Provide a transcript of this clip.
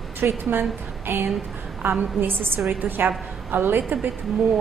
Treatment and necessary to have a little bit more.